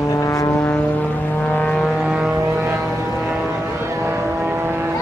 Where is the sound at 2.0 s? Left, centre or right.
Centre.